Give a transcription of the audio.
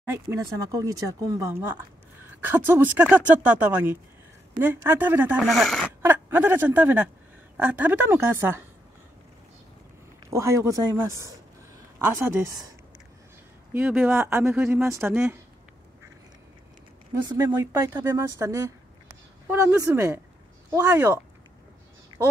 はい、皆様こんにちは、こんばんは。かつお節かかっちゃった、頭に。ね、あ、食べな、食べな、ほら、ほら、まだらちゃん食べな。あ、食べたのか、朝。おはようございます。朝です。ゆうべは雨降りましたね。娘もいっぱい食べましたね。ほら、娘、おはよう。